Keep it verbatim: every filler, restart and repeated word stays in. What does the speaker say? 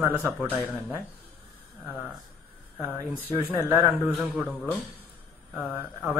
നല്ല സപ്പോർട്ടായിരുന്നു എന്നെ. ഇൻസ്റ്റിറ്റ്യൂഷൻ എല്ലാ രണ്ടു ദിവസം കൂടുമ്പോഴും അവർ.